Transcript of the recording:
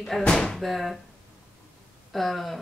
I like the